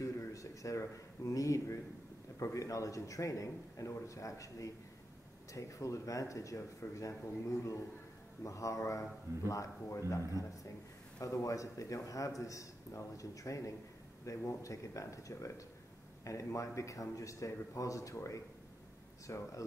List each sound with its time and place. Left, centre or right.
0.0 s a man's voice: left
8.5 s a man's voice: left